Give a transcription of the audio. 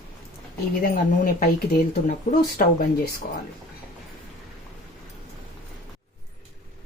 ఈ విధంగా నూనె పైకి తేలుతున్నప్పుడు స్టవ్ బంద్ చేసుకోవాలి.